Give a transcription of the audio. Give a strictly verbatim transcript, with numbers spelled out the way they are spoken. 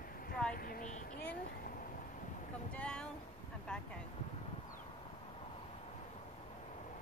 Drive your knee in, come down and back out.